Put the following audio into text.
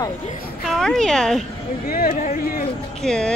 How are you? I'm good. How are you? Good.